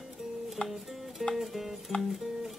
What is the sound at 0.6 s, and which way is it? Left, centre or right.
Music, centre.